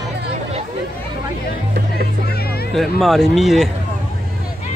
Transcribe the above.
မႃးလႆႈမီးလႄႈ။